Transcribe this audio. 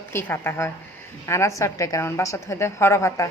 কি ফাতা হয়? আঁরার চট্টগ্রামর ভাষাত হয় দে হর ফাতা।